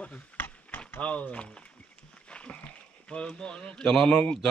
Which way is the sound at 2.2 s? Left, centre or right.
Left.